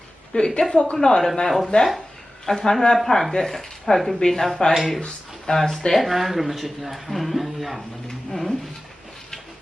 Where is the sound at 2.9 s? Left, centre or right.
Centre.